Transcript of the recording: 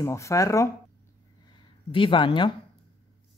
Ferro, Vivagno.